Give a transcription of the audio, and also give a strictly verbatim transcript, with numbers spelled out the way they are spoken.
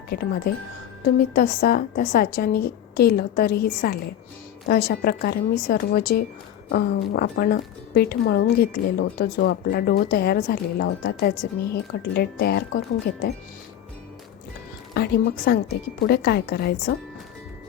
मार्केटमध्ये, तुम्ही तसा त्या साच्याने केलं तरीही चालेल. तर अशा प्रकारे मी सर्व जे आपण पीठ मळून घेतलेलं होतं, जो आपला डो तयार झालेला होता, त्याचं मी हे कटलेट तयार करून घेते आणि मग सांगते की पुढे काय करायचं.